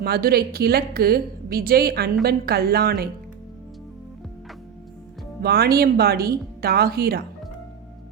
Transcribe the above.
மதுரை கிழக்கு விஜய் அன்பன் கல்லானை. வாணியம்பாடி தாஹிரா.